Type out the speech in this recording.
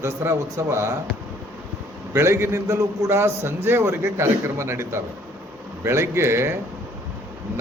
ದಸರಾ ಉತ್ಸವ ಬೆಳಗಿನಿಂದಲೂ ಕೂಡ ಸಂಜೆಯವರೆಗೆ ಕಾರ್ಯಕ್ರಮ ನಡೀತವೆ. ಬೆಳಗ್ಗೆ.